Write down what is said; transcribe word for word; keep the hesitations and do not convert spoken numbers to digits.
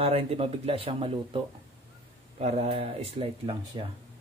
Para hindi mabigla siyang maluto. Para slight lang siya.